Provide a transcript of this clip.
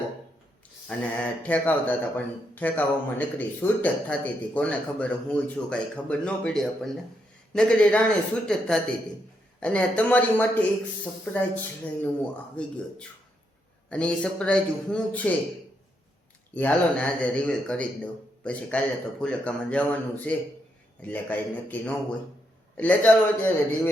અને ઠેકાવતા હતા, પણ ઠેકાવામાં નકરી છૂટ જ થતી હતી. કોને ખબર હું છું, કાંઈ ખબર ન પડી આપણને. નકરી રાણી છૂટ જ થતી હતી. અને તમારી માટે એક સરપ્રાઈઝ લઈને હું આવી ગયો છું અને એ સરપ્રાઈઝ શું છે એ હાલો ને આજે રિવીલ કરી જ દઉં. પછી કાલે તો ફુલેકામાં જવાનું છે, એટલે કાંઈ નક્કી ન હોય. એટલે ચાલો અત્યારે રિવીલ.